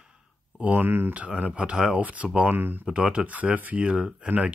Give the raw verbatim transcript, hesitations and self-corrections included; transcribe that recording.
Und eine Partei aufzubauen bedeutet sehr viel Energie.